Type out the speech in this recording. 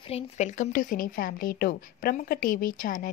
Friends, welcome to Cine Family 2. ప్రముఖ TV channel.